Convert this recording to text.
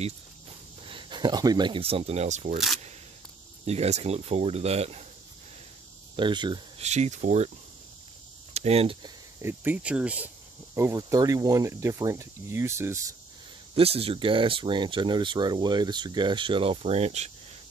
I'll be making something else for it. You guys can look forward to that. There's your sheath for it. And it features over 31 different uses. This is your gas wrench. I noticed right away, this is your gas shutoff wrench.